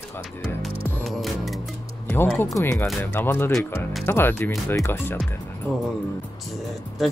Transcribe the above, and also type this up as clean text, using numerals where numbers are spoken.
感じで。日本国民がね、生ぬるいからね。だから自民党生かしちゃってんだよね。ずっと。